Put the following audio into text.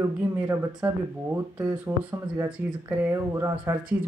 होगी। मेरा बच्चा भी बहुत सोच समझ के चीज करे है और हर चीज।